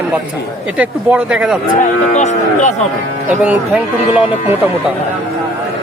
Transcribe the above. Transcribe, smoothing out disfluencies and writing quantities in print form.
বাচ্চা। এটা একটু বড় দেখা যাচ্ছে। এটা 10 প্লাস হবে। এবং ঠ্যাং টুংগুলো অনেক মোটা মোটা।